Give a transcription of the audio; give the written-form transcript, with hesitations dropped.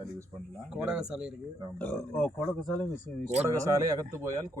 Use பண்ணலாம். கோடகசாலை இருக்கு. ஆமா. ஓ, கோடகசாலை. கோடகசாலை அகத்து போயால்.